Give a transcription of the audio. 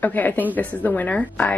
Okay, I think this is the winner. I